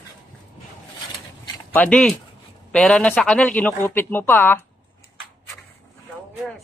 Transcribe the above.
Padi, pera na sa kanal, kinukupit mo pa ah.